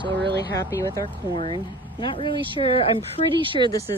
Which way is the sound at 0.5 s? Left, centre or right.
Centre.